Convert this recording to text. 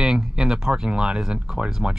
In the parking lot isn't quite as much